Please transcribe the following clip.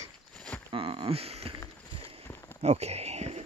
Okay.